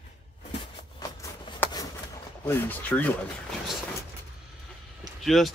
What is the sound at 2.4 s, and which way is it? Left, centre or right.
Speech, centre.